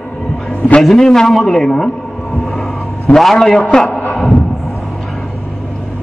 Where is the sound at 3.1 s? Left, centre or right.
Centre.